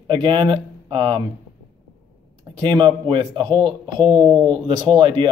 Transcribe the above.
Again, came up with this whole idea.